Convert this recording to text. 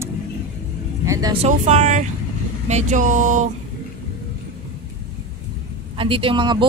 And so far, medyo andito yung mga